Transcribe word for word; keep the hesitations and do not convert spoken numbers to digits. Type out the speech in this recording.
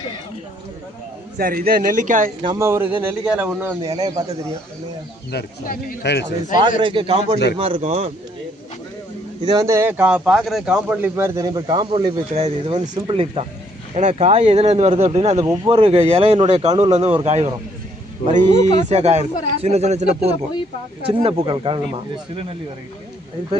சரி, இதே நெல்லிக்காய், நம்ம ஒரு இது நெல்லிக்காயில் ஒன்றும் அந்த இலையை பார்த்தா தெரியும். இந்தா இருக்கு சார், கையில். அது பார்க்குறதுக்கு காம்பவுண்ட் லீஃப் மாதிரி இருக்கும். இது வந்து கா பார்க்குறது காம்பவுண்ட் லீஃப் மாதிரி தெரியும். But compound leaf கிடையாது, இது வந்து சிம்பிள் லீஃப் தான். ஏன்னா காய் எதுலேருந்து வருது அப்படின்னா அந்த ஒவ்வொரு இலையினுடைய கணுலேருந்து ஒரு காய் வரும். வரிசையாக காய் இருக்கும். சின்ன சின்ன சின்ன பூ இருக்கும், சின்ன பூக்கள் கணுமா. இது பேர்.